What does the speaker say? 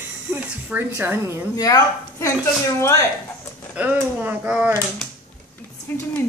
It's French onion. Yep. French onion what? Oh my god. It's French onion.